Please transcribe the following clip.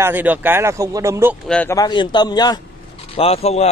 Thì được cái là không có đâm đụng, các bác yên tâm nhá. Và không.